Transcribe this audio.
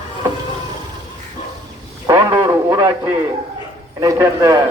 கோண்டூர் ஊராட்சி இணை சேர்ந்த.